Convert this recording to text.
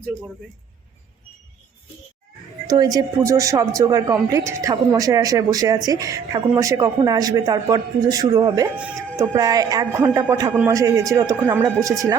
পুজো করবে। তো এই যে পুজোর সব জোগাড় কমপ্লিট, ঠাকুরমশাই আশায় বসে আছি, ঠাকুরমশাই কখন আসবে তারপর পুজো শুরু হবে। তো প্রায় 1 ঘন্টা পর ঠাকুরমশাই এসেছিলো, ততক্ষণ আমরা বসেছিলাম।